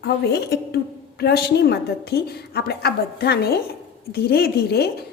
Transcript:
હવે એક ટૂથબ્રશની મદદથી આપણે આ બધાને ધીરે ધીરે.